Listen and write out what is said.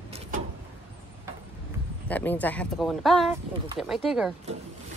That means I have to go in the back and go get my digger.